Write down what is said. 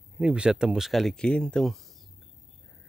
Ini bisa tembus kali Gintung.